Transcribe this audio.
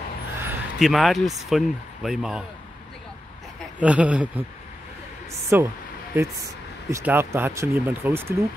Die Madels von Weimar. So, jetzt, ich glaube, da hat schon jemand rausgelugt.